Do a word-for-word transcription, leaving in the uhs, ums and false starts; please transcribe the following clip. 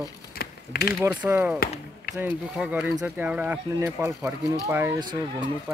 दुई वर्ष चाहिँ दुःख गरिन्छ, त्यहाँबाट आफ्नो नेपाल फर्किनु पाए, यसो घुम्नु पाए।